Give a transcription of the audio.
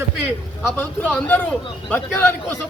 చెప్పి ఆ పద్ధతిలో అందరూ బతికేదాని కోసం.